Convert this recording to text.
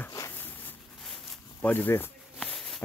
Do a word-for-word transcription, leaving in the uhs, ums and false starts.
Pode ver.